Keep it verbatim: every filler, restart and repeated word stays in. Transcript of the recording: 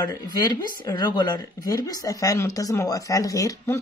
Verbs، irregular verbs، أفعال منتظمة وأفعال غير منتظمة.